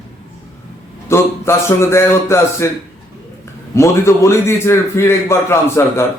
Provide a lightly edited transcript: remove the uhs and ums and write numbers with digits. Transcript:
তো তার সঙ্গে দেখা করতে আসছেন। মোদি তো বলেই দিয়েছিলেন ফির একবার ট্রাম্প সরকার।